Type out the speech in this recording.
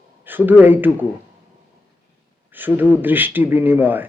শুধু এইটুকু, শুধু দৃষ্টি বিনিময়।